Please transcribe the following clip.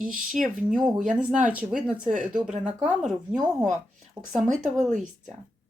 І ще в нього, я не знаю, чи видно це добре на камеру, в нього оксамитове листя.